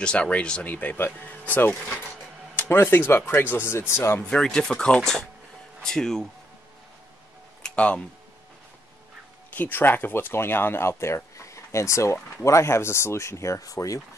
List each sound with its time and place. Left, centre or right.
0.0 s speech: centre; by 4.2 s left
4.3 s speech: centre
7.6 s a sound: centre
9.6 s speech: left